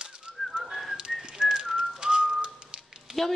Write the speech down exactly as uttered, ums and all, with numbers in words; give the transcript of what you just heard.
Yummy.